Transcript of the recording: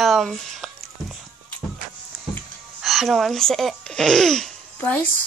I don't want to say it. Bryce?